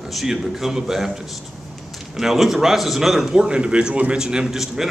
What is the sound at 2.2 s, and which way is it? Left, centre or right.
A man's voice, centre.